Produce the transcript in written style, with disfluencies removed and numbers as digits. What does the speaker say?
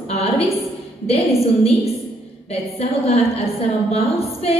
Arvis, Denis un Niks, bet savukārt ar savam balss.